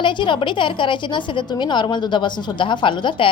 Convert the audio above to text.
याची रबडी तयार करायची नसेल तर तुम्ही नॉर्मल दुधापासून सुद्धा हा फालुदा तयार.